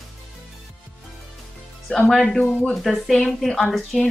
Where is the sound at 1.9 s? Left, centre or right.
Centre.